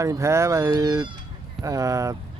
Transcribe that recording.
แพ้ไป